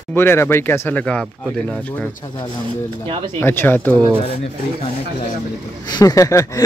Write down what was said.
बुरा भाई, कैसा लगा आपको दिन आज का? बहुत अच्छा था अल्हम्दुलिल्लाह। अच्छा, तो ने फ्री खाना खिलाया मुझे तो।